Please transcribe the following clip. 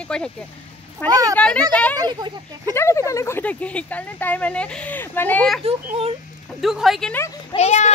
কৈ থাকে, মানে সেইকাৰণে তাই ফিতালি ফিতালি কৈ থাকে। সেইকাৰণে তাই মানে দুখ মোৰ দুখ হৈ কেনে।